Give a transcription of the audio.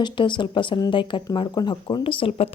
ಅಷ್ಟು ಸ್ವಲ್ಪ ಸಣ್ಣದಾಗಿ ಕಟ್ ಮಾಡ್ಕೊಂಡು ಹಾಕ್ಕೊಂಡು ಸ್ವಲ್ಪ.